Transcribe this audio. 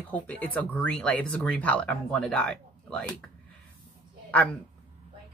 Hope it's a green, like if it's a green palette, I'm going to die. Like, I'm